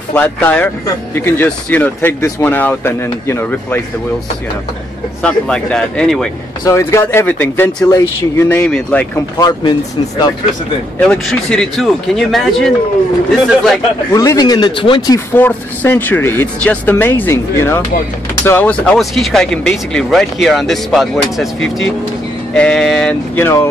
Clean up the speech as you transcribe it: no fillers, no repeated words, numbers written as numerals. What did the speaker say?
Flat tire, you can just, you know, take this one out and then, you know, replace the wheels, you know, something like that. Anyway, so it's got everything, ventilation, you name it, like compartments and stuff. Electricity. Electricity too. Can you imagine? This is like, we're living in the 24th century. It's just amazing, you know. So I was hitchhiking basically right here on this spot where it says 50, and you know,